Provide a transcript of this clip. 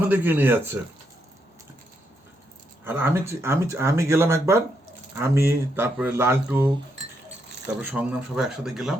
থেকে নিয়ে যাচ্ছে। আর আমি আমি আমি গেলাম একবার, আমি তারপরে লালটু, তারপরে সংগ্রাম, সবাই একসাথে গেলাম।